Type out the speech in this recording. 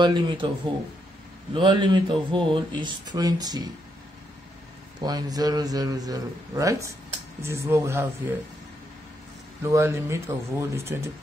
Limit of hole. Lower limit of hole is 20.000, right? This is what we have here. Lower limit of hole is 20.